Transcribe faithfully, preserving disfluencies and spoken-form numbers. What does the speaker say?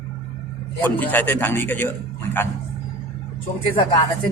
คนที่ใช้เส้นทางนี้ก็เยอะเหมือนกัน ช่วงเทศกาลนะเส้น